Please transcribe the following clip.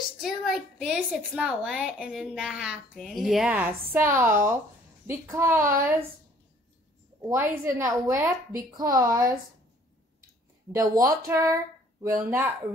Still like this, it's not wet, and then that happened. Yeah, so because, why is it not wet? Because the water will not